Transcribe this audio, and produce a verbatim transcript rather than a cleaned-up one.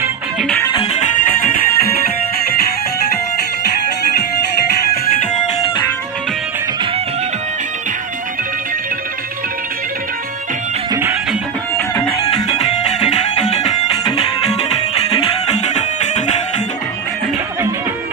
(no speech)